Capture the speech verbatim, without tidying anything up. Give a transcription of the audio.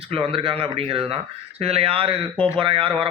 வந்திருக்காங்க அப்படிங்கிறது தான். ஸோ இதில் யார் போக போகிறா, யார் வர.